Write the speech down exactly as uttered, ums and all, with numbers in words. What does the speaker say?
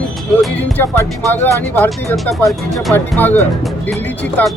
मोदीजींच्या पाठीमागं आणि भारतीय जनता पार्टीच्या पाठीमागं दिल्लीची ताकद.